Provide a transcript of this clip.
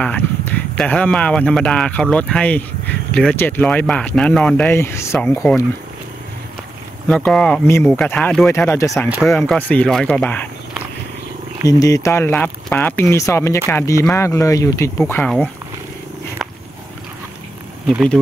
าท แต่ถ้ามาวันธรรมดาเขาลดให้เหลือ 700 บาทนะ นอนได้ 2 คน แล้วก็มีหมูกระทะด้วยถ้าเราจะสั่งเพิ่มก็ 400 กว่าบาท ยินดีต้อนรับป๋าปิงรีสอร์ทบรรยากาศดีมากเลยอยู่ติดภูเขา เดี๋ยวไปดู